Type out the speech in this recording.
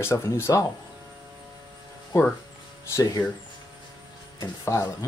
Yourself a new saw. Or sit here and file it.